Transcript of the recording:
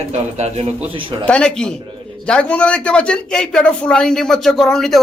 তাহলে তার জন্য 2500 টাকা। তাই নাকি? যাই হোক বন্ধুরা, দেখতে পাচ্ছেন এই পেয়ারটা ফুল রানিং ডিম বাচ্চা করানো নিতে।